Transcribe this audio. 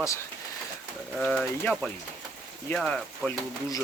Вас. Я палю. Я палю дуже.